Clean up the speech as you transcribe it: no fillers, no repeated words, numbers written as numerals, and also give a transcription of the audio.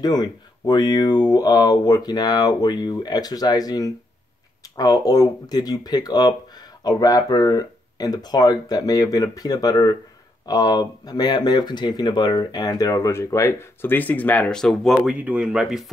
Doing? Were you working out? Were you exercising? Or did you pick up a wrapper in the park that may have been a peanut butter, may have contained peanut butter, and they're allergic, right? So these things matter. So what were you doing right before?